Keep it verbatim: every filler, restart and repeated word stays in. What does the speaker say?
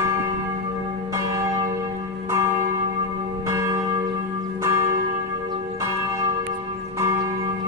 (no speech)